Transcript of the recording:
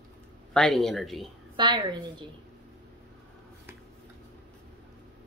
Fighting Energy. Fire Energy.